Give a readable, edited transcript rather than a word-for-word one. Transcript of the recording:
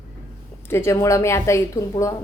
त्याच्यामुळं मी आता इथून पुढं.